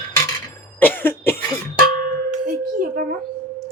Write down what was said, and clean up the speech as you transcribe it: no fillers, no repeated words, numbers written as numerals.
এই কি ওটা মা?